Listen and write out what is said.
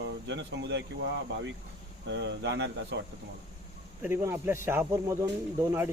जनसमुदाय किंवा भाविक जाणार आहेत असं वाटतं तुम्हाला? तरी पण आपल्या शहापूरमधून 2-2.5.